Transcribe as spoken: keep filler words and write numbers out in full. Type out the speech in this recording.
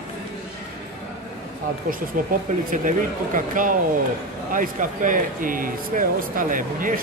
A ko što smo popili cedevito, kakao, ice kafe i sve ostale.